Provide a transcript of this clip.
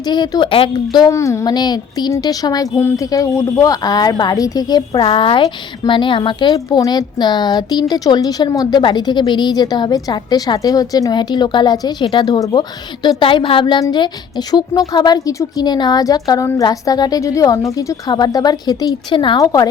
যেহেতু একদম মানে 3টের সময় ঘুম থেকে উঠবো, আর বাড়ি থেকে প্রায় মানে আমাকে 2:45-এর মধ্যে বাড়ি থেকে বেরিয়ে যেতে হবে। 4টে 7-এ হচ্ছে নৈহাটি লোকাল আছে, সেটা ধরবো। তো তাই ভাবলাম যে শুকনো খাবার কিছু কিনে নেওয়া যাক, কারণ রাস্তাঘাটে যদি অন্য কিছু খাবার দাবার খেতে ইচ্ছে নাও করে।